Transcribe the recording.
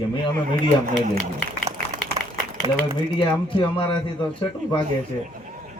અમે મીડિયામાં નહીં લઈ જઈએ. એટલે ભાઈ, મીડિયા આમથી અમારાથી તો છેટું ભાગે છે.